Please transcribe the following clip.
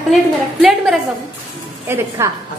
Plate में रख, plate में रख बाबू। ये देखा।